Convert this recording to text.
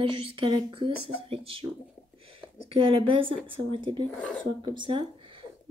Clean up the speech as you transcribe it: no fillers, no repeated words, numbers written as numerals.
Jusqu'à la queue, ça va être chiant. Parce qu'à la base, ça aurait été bien que ce soit comme ça.